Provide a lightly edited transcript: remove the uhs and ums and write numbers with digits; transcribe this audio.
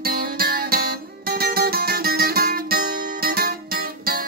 (no speech)